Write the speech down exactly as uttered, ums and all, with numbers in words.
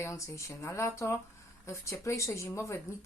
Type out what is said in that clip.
Się na lato. W cieplejsze zimowe dni.